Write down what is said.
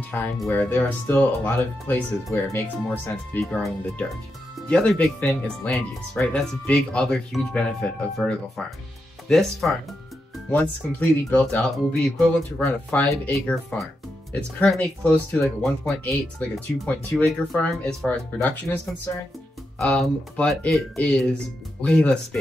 Time where there are still a lot of places where it makes more sense to be growing in the dirt. The other big thing is land use, right? That's a big other huge benefit of vertical farming. This farm, once completely built out, will be equivalent to around a 5-acre farm. It's currently close to like a 1.8 to like a 2.2 acre farm as far as production is concerned, but it is way less space.